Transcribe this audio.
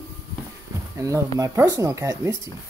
And love my personal cat, Misty.